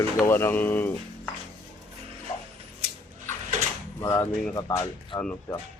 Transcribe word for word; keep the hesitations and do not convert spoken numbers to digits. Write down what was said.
Gawa ng maraming nakatali, ano siya.